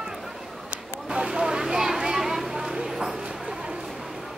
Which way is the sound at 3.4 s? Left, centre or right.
Centre.